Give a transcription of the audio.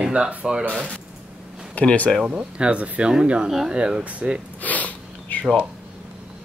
In that photo. Can you see or not? How's the filming going? Yeah, it looks sick. Shot.